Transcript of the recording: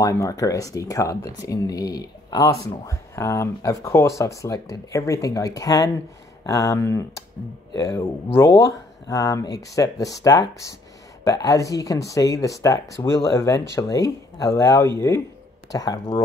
My micro SD card that's in the Arsenal. Of course, I've selected everything I can raw, except the Stax. But as you can see, the Stax will eventually allow you to have raw.